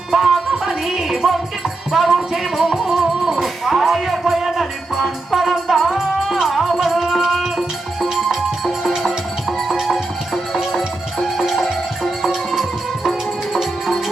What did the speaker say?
பாதமணி பொங்கி வரும் செய்வோம் ஆய பயனளிப்பான் பரந்தாமன்.